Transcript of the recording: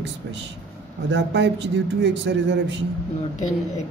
X به شي، او دا 5 چې دی 2x سره ضرب شي. نو 10x.